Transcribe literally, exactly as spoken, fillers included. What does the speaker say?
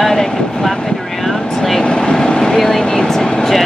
And flapping around. Like, you really need to just